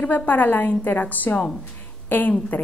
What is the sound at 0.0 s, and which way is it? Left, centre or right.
A woman's voice, left.